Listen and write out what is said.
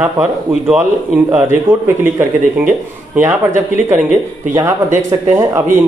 पर withdrawal record पे click करके देखेंगे। यहाँ पर जब क्लिक करेंगे तो यहाँ पर देख सकते हैं अभी।